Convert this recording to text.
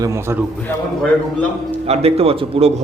মশা ঢুকবে। এখন ঘরে ঢুকলাম, আর দেখতে পাচ্ছ পুরো।